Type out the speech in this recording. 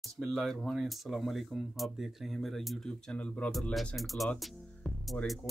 बिस्मिल्लाहिर्रहमानिर्रहीम, अस्सलाम वालेकुम। आप देख रहे हैं मेरा YouTube channel brother lace and cloth और एक।